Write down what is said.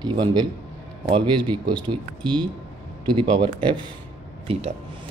T1 will always be equals to e to the power f theta.